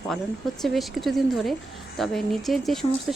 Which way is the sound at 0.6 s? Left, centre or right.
Centre.